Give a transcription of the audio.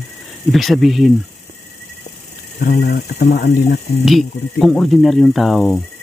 Ibig sabihin, Parang natatamaan din natin di, ng konti. Kung ordinaryong tao,